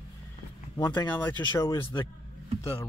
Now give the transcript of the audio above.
One thing I like to show is the